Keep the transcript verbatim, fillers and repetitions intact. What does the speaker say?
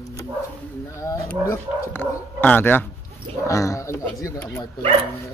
Chị bị ngã nước chết đuối. À thế à? À. Anh ở riêng ở ngoài.